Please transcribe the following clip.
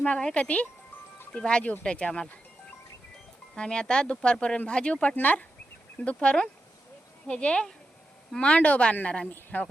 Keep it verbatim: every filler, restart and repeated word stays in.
मग आहे का ती ती भाजी उपटायची आम्हाला. आम्ही आता दुपारपर्यंत भाजी उपटणार, दुपारून हे जे मांडव बांधणार आम्ही. हो.